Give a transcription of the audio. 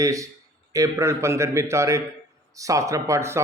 April 15મી તારીખ શાસ્ત્રપાઠ.